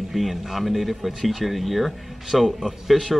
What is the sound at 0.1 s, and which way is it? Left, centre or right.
Speech, centre.